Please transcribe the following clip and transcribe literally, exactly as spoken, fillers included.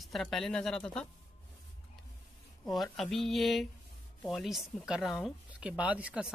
इस तरह पहले नज़र आता था और अभी ये पॉलिश कर रहा हूँ, उसके बाद इसका।